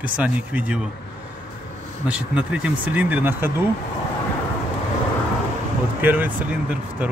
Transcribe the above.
Описании к видео. Значит, на третьем цилиндре на ходу. Вот первый цилиндр, второй.